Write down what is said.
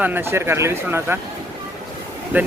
Share करायला विसरू नका. धन्यवाद.